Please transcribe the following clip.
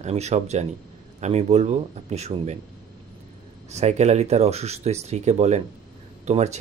আমি সব জানি, আমি বলবো, আপনি শুনবেন। সাইকেল আলী তার অসুস্থ স্ত্রীকে বলেন, তোমার।